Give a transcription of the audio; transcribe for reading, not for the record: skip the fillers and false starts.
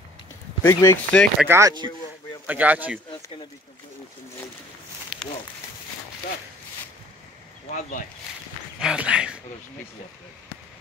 Big, big stick. I got you. I got you. That's gonna be completely submerged. Whoa. Stop. Wildlife. Wildlife. Oh, there's people up there.